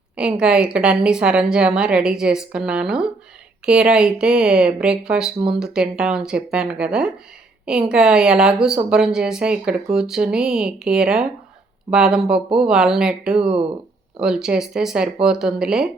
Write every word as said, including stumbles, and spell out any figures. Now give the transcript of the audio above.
ఇంకా ఇక్కడ అన్ని సరంజామా రెడీ చేసుకున్నాను. కీరా అయితే బ్రేక్ఫాస్ట్ ముందు తింటామని చెప్పాను కదా. ఇంకా ఎలాగూ శుభ్రం చేసా, ఇక్కడ కూర్చుని కీర, బాదం పప్పు, వాల్నట్టు ఒలిచేస్తే సరిపోతుందిలే.